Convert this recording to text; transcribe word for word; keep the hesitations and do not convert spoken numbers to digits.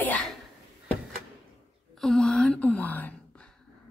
Yeah. Aman, aman.